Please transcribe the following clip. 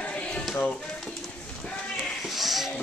So.